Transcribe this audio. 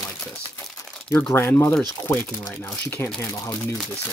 Like this. Your grandmother is quaking right now. She can't handle how new this